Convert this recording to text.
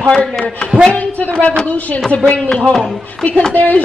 Partner, praying to the revolution to bring me home, because there is